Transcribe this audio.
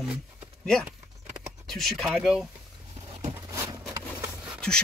Yeah, to Chicago.